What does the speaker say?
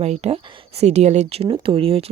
বাড়িটা সিরিয়ালের জন্য তৈরি হয়েছিল।